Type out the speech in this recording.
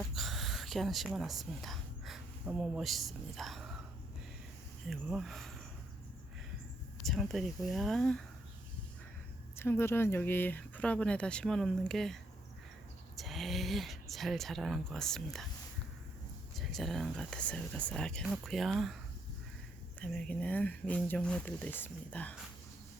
크게 하나 심어놨습니다. 너무 멋있습니다. 그리고 창들이고요. 창들은 여기 풀화분에다 심어놓는 게 제일 잘 자라는 것 같습니다. 잘 자라는 것 같아서 여기다 싹 해놓고요. 그다음에 여기는 미인 종류들도 있습니다.